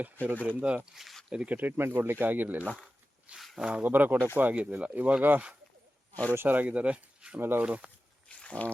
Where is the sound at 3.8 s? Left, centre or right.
Right.